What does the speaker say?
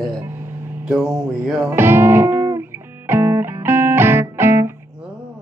Don't we all?